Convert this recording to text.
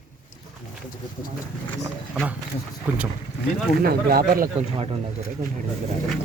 అన్నా కొంచెం. వ్యాపారులకు కొంచెం అటు ఉండదు, కొంచెం ఇటు దగ్గర.